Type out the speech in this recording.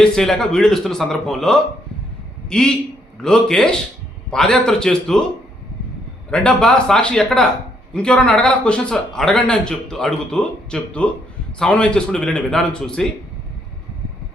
చేయలేక వీడియోలు ఇస్తున్న సందర్భంలో ఈ లోకేష్ పాదయాత్ర చేస్తూ రెండబ్బా సాక్షి ఎక్కడ, ఇంకెవరైనా అడగాల క్వశ్చన్స్ అడగండి అని చెప్తూ అడుగుతూ చెప్తూ సమన్వయం చేసుకుంటూ వెళ్ళిన విధానం చూసి.